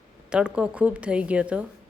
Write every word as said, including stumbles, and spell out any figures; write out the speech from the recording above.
તડકો ખૂબ થઈ ગયો હતો.